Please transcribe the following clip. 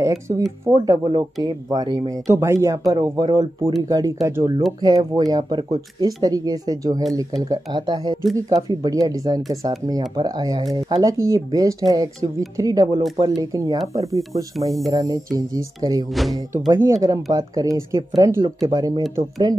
XUV 400 के बारे में। तो भाई यहाँ पर ओवरऑल पूरी गाड़ी का जो लुक है वो यहाँ पर कुछ इस तरीके से जो है निकल कर आता है, जो कि काफी बढ़िया डिजाइन के साथ में यहाँ पर आया है। हालांकि ये बेस्ड है XUV 300 पर, लेकिन यहाँ पर भी कुछ महिंद्रा ने चेंजेस करे हुए हैं। तो वहीं अगर हम बात करें इसके फ्रंट लुक के बारे में, तो फ्रंट